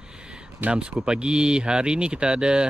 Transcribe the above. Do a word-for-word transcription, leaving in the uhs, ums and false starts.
enam suku pagi. Hari ni kita ada.